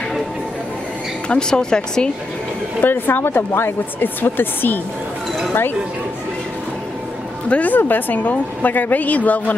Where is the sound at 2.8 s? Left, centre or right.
Left.